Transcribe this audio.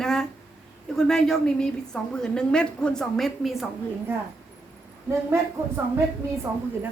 นะคะที่คุณแม่ยกนี่มีสองผืน1 เม็ดคูณ2 เม็ดมีสองผืนค่ะ1 เม็ดคูณ2 เม็ดมีสองผืนนะ